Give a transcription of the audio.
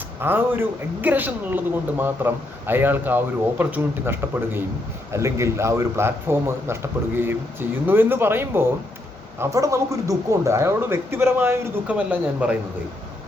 ആ ഒരു അഗ്രഷൻ ഉള്ളത് കൊണ്ട് മാത്രം അയാൾക്ക് ആ ഒരു ഓപ്പർച്യൂണിറ്റി നഷ്ടപ്പെടുകയും അല്ലെങ്കിൽ ആ ഒരു പ്ലാറ്റ്ഫോം നഷ്ടപ്പെടുകയും ചെയ്യുന്നു എന്ന് പറയുമ്പോൾ അവിടെ നമുക്കൊരു ദുഃഖമുണ്ട്. അയാളോട് വ്യക്തിപരമായ ഒരു ദുഃഖമല്ല ഞാൻ പറയുന്നത്.